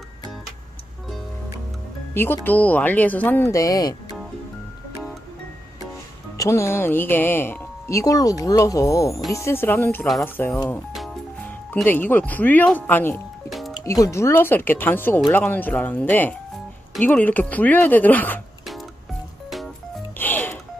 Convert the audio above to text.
이것도 알리에서 샀는데 저는 이게 이걸로 눌러서 리셋을 하는 줄 알았어요. 근데 이걸 굴려, 아니 이걸 눌러서 이렇게 단수가 올라가는 줄 알았는데 이걸 이렇게 굴려야 되더라고요.